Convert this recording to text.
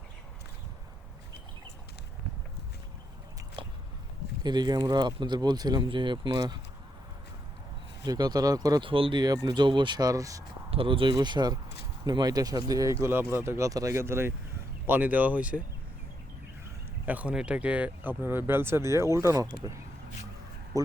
এদিকে আমরা আপনাদের বলছিলাম যে আপনার যে গাতারা করে থল দিয়ে আপনি জৈব সার, তারও জৈব সার, মাইটা সার দিয়ে এইগুলো আমরা গাতারায় গাতারায় পানি দেওয়া হয়েছে। এখন এটাকে আপনার ওই বেলচা দিয়ে উল্টানো হবে।